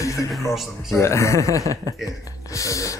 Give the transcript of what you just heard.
You think across them. So, yeah. Just.